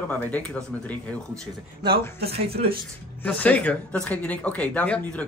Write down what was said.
Maar wij denken dat we met Rick heel goed zitten. Nou, dat geeft rust. Dat zeker. Dat geeft je denkt, oké, daar hoef ik niet druk.